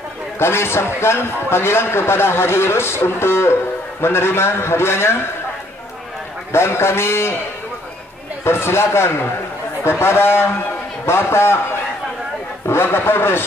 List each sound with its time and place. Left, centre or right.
0.4 s a man's voice: left
6.5 s a man's voice: left
8.5 s a man's voice: left
12.6 s a man's voice: left